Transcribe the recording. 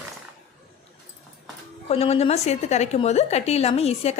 கொஞ்சம் கொஞ்சமாக சேர்த்து கரைக்கும் போது கட்டி இல்லாமல் ஈஸியாக.